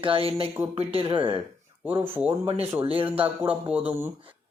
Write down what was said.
என்னை கூப்பிட்டீர்கள்? ஒரு ஃபோன் பண்ணி சொல்லியிருந்தா கூட போதும்.